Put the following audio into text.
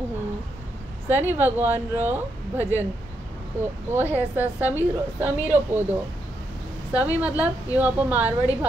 हूँ शनि भगवान रो भजन। तो वो है समी रो पौधो। समी मतलब यूँ आप मारवाड़ी।